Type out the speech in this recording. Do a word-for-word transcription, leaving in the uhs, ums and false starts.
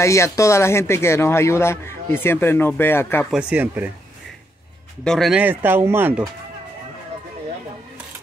Y a toda la gente que nos ayuda y siempre nos ve acá, pues siempre. Don René está ahumando.